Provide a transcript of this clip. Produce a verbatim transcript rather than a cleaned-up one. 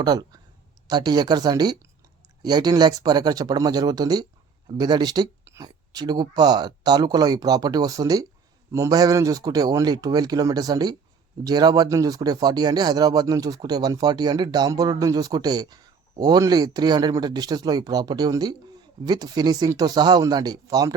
Total thirty acres అండి. Eighteen lakhs per acre చెప్పడం జరుగుతుంది. బీదర్ డిస్టిక్, చిటగుప్ప తాలూకాలో ఈ ప్రాపర్టీ వస్తుంది. ముంబై హైవే నుంచి చూసుకుంటే only twelve kilometres అండి. జహీరాబాద్ నుంచి చూసుకుంటే ఫార్టీ అండి. హైదరాబాద్ నుంచి చూసుకుంటే వన్ ఫార్టీ అండి. డాంబర్ రోడ్ నుంచి చూసుకుంటే only three hundred metre డిస్టెన్స్లో ఈ ప్రాపర్టీ ఉంది. విత్ ఫినిషింగ్తో సహా ఉందండి. ఫామ్.